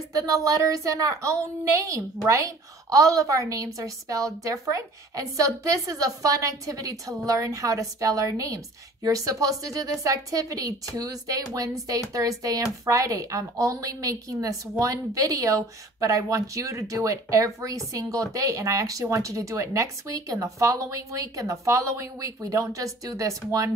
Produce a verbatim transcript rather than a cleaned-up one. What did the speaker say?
Than the letters in our own name, right? All of our names are spelled different. And so this is a fun activity to learn how to spell our names. You're supposed to do this activity Tuesday, Wednesday, Thursday, and Friday. I'm only making this one video, but I want you to do it every single day. And I actually want you to do it next week and the following week and the following week. We don't just do this one.